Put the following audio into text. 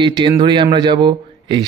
এই ট্রেন ধরেই আমরা যাব এই।